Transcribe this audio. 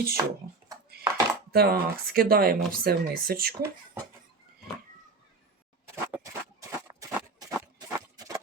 Нічого. Так, скидаємо все в мисочку.